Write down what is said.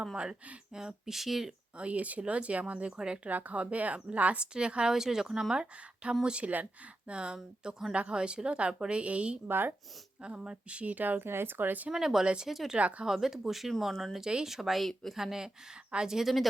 আমার পিসির ইয়ে ছিল যে আমাদের ঘরে একটা রাখা হবে। লাস্ট রাখা হয়েছিল যখন আমার ঠাম্মু ছিলেন, তখন রাখা হয়েছিল। তারপরে এইবার আমার পিসিটা অর্গানাইজ করেছে, মানে বলেছে যে ওটা রাখা হবে। তো পিসির মন অনুযায়ী সবাই এখানে, আর যেহেতু আমি।